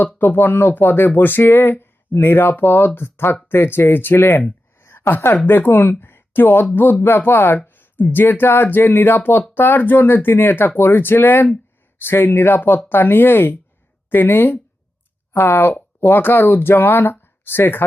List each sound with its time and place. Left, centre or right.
0.2 s speech: left
4.8 s a sound: left
5.5 s speech: left